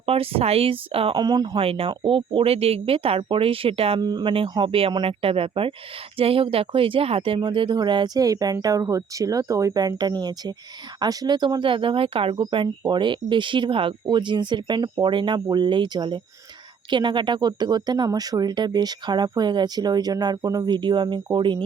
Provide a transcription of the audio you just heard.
Proper size অমন হয় না, ও পরে দেখবে তারপরেই সেটা মানে হবে, এমন একটা ব্যাপার। যাই হোক, দেখো এই যে হাতের মধ্যে ধরে আছে, এই প্যান্টটা ওর হচ্ছিলো, তো ওই প্যান্টটা নিয়েছে। আসলে তোমাদের দাদাভাই কার্গো প্যান্ট পরে বেশিরভাগ, ও জিন্সের প্যান্ট পরে না বললেই চলে। কেনাকাটা করতে করতে না আমার শরীরটা বেশ খারাপ হয়ে গেছিলো, ওই জন্য আর কোনো ভিডিও আমি করিনি।